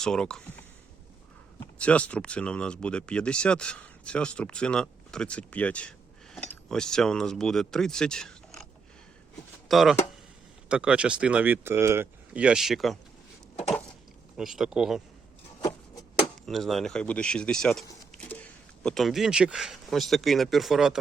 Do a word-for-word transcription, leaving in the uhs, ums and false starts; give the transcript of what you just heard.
сорок. Ця струбцина у нас буде п'ятдесят, ця струбцина тридцять п'ять. Ось ця у нас буде тридцять. Тара, така частина від е, ящика. Ось такого. Не знаю, нехай буде шістдесят. Потім вінчик ось такий на перфоратор.